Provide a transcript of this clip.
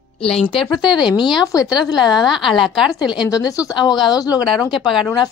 La intérprete de Mía fue trasladada a la cárcel, en donde sus abogados lograron que pagara una